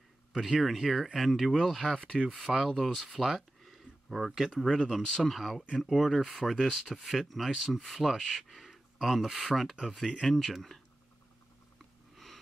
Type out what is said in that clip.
But here and here, and you will have to file those flat or get rid of them somehow in order for this to fit nice and flush on the front of the engine.